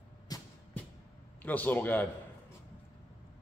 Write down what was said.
This little guy.